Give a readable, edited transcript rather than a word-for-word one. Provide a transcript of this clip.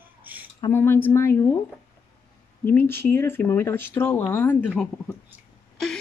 A mamãe desmaiou. De mentira, filho. Mamãe tava te trollando.